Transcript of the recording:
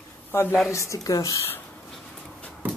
Baie blerrie stickers.